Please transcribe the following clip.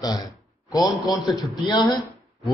है। कौन कौन से छुट्टियां हैं?